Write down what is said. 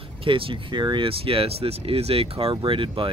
In case you're curious, yes, this is a carbureted bike.